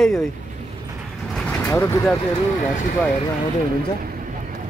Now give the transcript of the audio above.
हाम्रो विद्यार्थीहरू घाँसीपा हेर्न आउँदै हुनुहुन्छ।